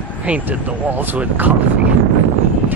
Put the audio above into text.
Painted the walls with coffee.